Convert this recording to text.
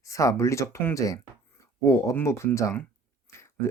4. 물리적 통제. 5. 업무 분장.